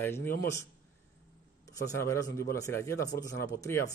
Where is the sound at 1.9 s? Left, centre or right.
Centre.